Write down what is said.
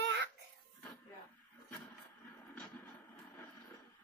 Yeah.